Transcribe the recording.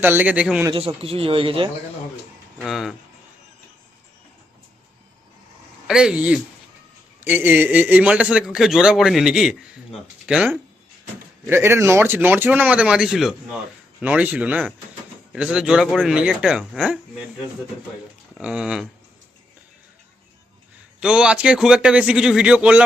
তার লেগে দেখে মনে হচ্ছে সব কিছু ইয়ে হয়ে গেছে। হ্যাঁ, আরে এই মালটার সাথে কেউ জোড়া পড়েনি নাকি? না। কেন? এটা নর ছিল না মাদি ছিল? নরই ছিল না? এটার সাথে জোড়া পড়েনি নাকি একটা? হ্যাঁ, তো আজকে খুব একটা বেশি কিছু ভিডিও করলাম।